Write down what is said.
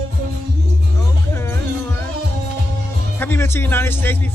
Okay, all right. Have you been to the United States before?